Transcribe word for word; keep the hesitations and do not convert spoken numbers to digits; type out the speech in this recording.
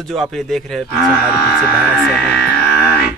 जो आप ये देख रहे हैं पीछे, हमारे पीछे भैंस है ना।